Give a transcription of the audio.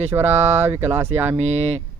ईश्वरा विकलासी आम्ही.